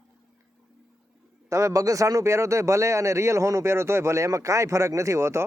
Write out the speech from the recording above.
તમે બગસરાનું પહેરો તોય ભલે અને રિયલ હોનું પહેરો તોય ભલે, એમાં કાંઈ ફરક નથી હોતો.